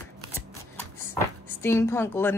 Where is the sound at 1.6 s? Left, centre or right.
Centre.